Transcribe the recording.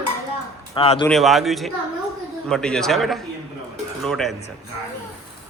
હા, આદુને વાગ્યું છે, મટી જશે હા બેટા, નો ટેન્શન.